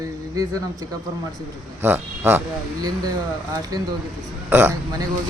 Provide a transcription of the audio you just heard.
Release ನಮ್ಮ ಚಿಕ್ಕಪ್ಪರು ಮಾಡಿಸಿದ್ರು sir. ಹಾಂ ಹಾಂ ಇಲ್ಲಿಂದ ಹಾಸ್ಟ್ಲಿಂದ ಹೋಗಿದ್ದು ಸರ್. ಮನೆಗೆ ಹೋಗಿ.